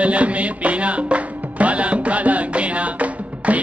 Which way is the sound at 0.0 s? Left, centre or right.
Right.